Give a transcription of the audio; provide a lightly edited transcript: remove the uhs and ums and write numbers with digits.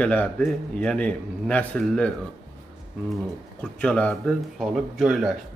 Ya'ni naslli qurtchalarni solib joylashdi.